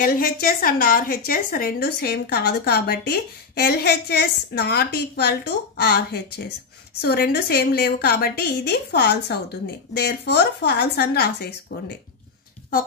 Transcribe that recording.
LHS and RHS రెండు same కాదు కాబట్టి LHS not equal to RHS. So రెండు సేమ్ లేవు కాబట్టి ఇది ఫాల్స్ అవుతుంది. There four false అని రాసేసుకోండి.